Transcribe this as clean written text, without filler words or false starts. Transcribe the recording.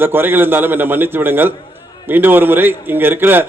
குறைகள் இருந்தாலும் என்னை மன்னித்து விடுங்கள். மீண்டும் ஒரு முறை இங்க இருக்கிற